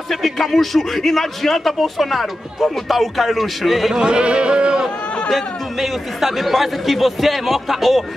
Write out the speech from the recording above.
Você fica murcho e não adianta, Bolsonaro. Como tá o Carluxo? O dedo do meio, cê sabe, parça, que você é mó caô.